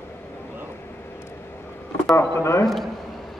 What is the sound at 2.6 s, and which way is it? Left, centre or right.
Speech, centre.